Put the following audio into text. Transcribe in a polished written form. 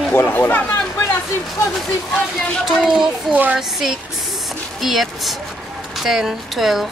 Hold on, hold on. 2, 4, 6, 8, 10, 12.